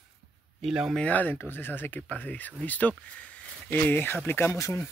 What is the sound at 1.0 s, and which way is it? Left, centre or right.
Speech, left.